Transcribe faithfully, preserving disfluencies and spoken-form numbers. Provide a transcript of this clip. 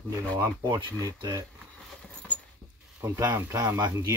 You know, I'm fortunate that from time to time I can get.